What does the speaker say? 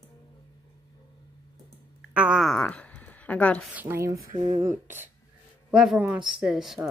Ah, I got a Flamefruit. Whoever wants this,